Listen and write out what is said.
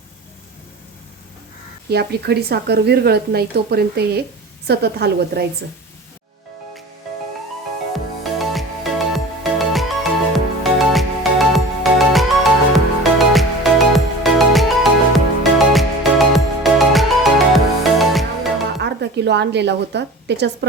ही आपली खडी साखर विरघळत नाही तोपर्यंत हे सतत हलवत राहायचं. अर्धा किलो आणलेला होता, त्याच्याच.